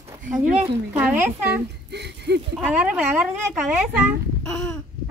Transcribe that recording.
Así ve, cabeza. Agarre, agarre de cabeza.